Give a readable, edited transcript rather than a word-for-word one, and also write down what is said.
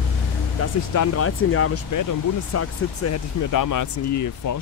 Dass ich dann 13 Jahre später im Bundestag sitze, hätte ich mir damals nie vorstellen.